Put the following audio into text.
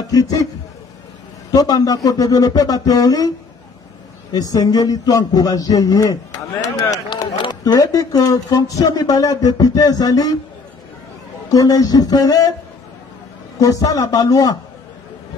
Critique, tobanda kodévelopper bathéorie, esengeli toencourager ye. Toyebi ke fonction mibale ya député ezali kolégiférer, kosala baloi.